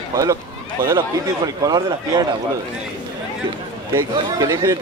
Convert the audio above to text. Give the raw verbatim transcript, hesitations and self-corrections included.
Jodelo, jodelo Piti con el color de las piernas, boludo. Que, que, que deje de